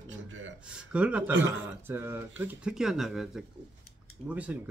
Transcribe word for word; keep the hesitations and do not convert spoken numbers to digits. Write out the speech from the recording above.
예. 그걸 갖다가 저 거기 특이한 그 저 모비스님.